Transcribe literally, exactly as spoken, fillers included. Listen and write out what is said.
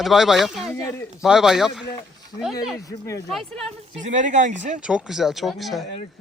Hadi bay bay yap. Bay bay yap. Sizin erik çıkmayacak. Kayısılarımızı Bizim erik hangisi? Çok güzel, çok güzel. Erik.